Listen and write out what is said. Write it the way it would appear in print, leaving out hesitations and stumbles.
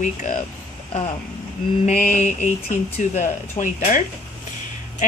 Week of May 18th to the 23rd.